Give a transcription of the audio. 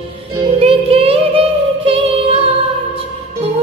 দিকে দিকে আজ।